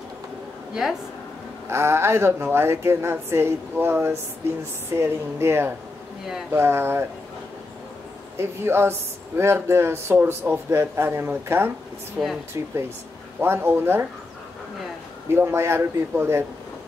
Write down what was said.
Yes? I don't know. I cannot say it was been selling there. But if you ask where the source of that animal come, it's from three places. One owner, belong by other people that.